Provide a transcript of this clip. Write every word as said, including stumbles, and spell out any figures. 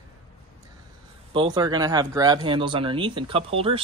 Both are gonna have grab handles underneath and cup holders.